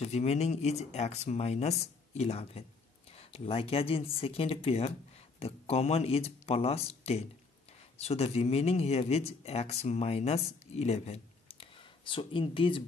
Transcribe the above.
The remaining is x minus 11. Like as in second pair, the common is plus 10. So the remaining here is x minus 11. So in these